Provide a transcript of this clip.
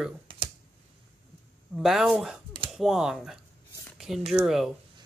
Bao Huang, Kanjuro.